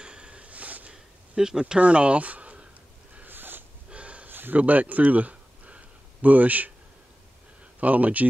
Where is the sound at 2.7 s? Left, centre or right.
Right.